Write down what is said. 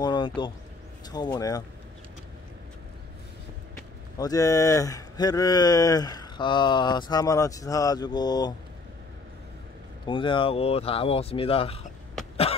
오늘은 또 처음 오네요. 어제 회를 4만원치 사가지고 동생하고 다 먹었습니다.